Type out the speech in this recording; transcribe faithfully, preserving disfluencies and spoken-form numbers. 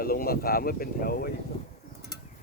ลงมาขามไว้เป็นแถวไว้อีก